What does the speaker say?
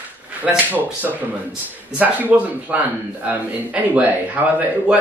Let's talk supplements. This actually wasn't planned in any way. However, it worked.